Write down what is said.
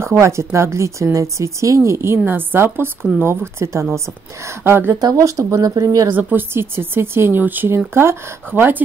Хватит на длительное цветение и на запуск новых цветоносов. Для того, чтобы, например, запустить цветение у черенка, хватит.